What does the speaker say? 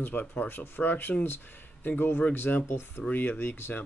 By partial fractions and go over example 3 of the example.